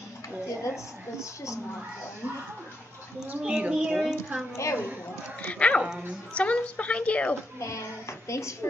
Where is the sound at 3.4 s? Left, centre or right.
Centre.